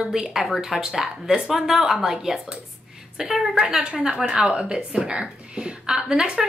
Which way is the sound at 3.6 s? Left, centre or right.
Centre.